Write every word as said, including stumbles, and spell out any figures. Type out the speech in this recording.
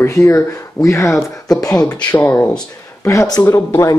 Here we have the Pug Charles, perhaps a little blank.